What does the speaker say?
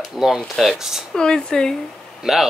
Long text. Let me see. No.